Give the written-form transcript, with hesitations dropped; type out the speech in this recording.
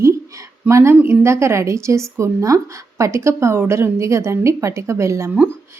మనం ఇందాక రెడీ చేసుకున్న పటిక పౌడర్ ఉంది కదండి, పటిక బెల్లము.